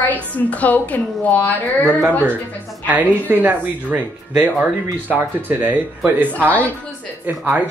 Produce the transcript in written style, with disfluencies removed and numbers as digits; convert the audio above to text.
Some Coke and water. Remember, anything that we drink, they already restocked it today. But if I